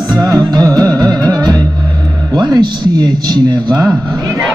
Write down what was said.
Măi? Oare știe cineva?